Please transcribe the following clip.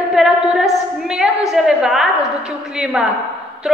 Temperaturas menos elevadas do que o clima.